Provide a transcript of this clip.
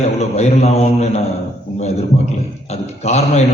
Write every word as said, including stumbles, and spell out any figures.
அவ்வளோ வைரல் ஆகும்னு நான் உண்மையாக எதிர்பார்க்கல. அதுக்கு காரணம் என்ன?